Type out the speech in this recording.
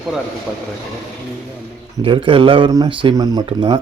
சூப்பராக இருக்குது பார்க்குறதுக்கு. இங்கே இருக்க எல்லாருமே சீமன் மட்டும்தான்.